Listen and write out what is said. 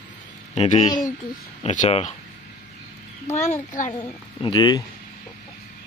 جی۔ اچھا۔ بند کرنا۔ جی۔